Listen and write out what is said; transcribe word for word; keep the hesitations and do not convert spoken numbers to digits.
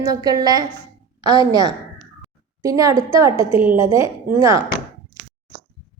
എന്നൊക്കെയുള്ള അന. പിന്നെ അടുത്ത വട്ടത്തിലുള്ളത് ങ.